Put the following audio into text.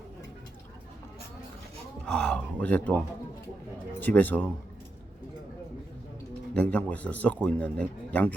아, 어제 또 집에서 냉장고에서 썩고 있는 양주.